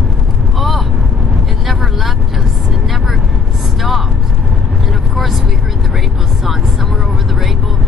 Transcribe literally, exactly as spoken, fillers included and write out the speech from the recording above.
Oh, it never left us. It never stopped. And of course we heard the rainbow song, Somewhere Over the Rainbow.